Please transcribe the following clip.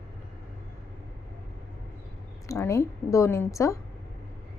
आणि 2 इंच.